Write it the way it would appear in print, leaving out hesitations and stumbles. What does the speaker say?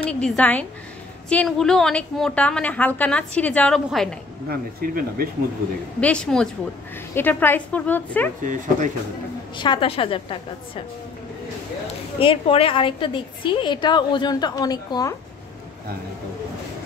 Design, চেনগুলো অনেক মোটা, মানে হালকা না, ছিঁড়ে যাওয়ারও ভয় নাই। না না, ছিঁড়বে না, বেশ মজবুত এগুলো। বেশ মজবুত। এটার প্রাইস পড়বে হচ্ছে 27,000 টাকা। 27,000 টাকা। আচ্ছা, এরপরে আরেকটা দেখছি, এটা ওজনটা অনেক কম। হ্যাঁ, এটাও।